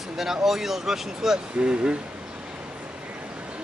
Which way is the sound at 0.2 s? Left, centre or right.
Centre.